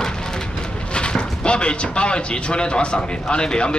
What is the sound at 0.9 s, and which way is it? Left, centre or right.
Speech, left.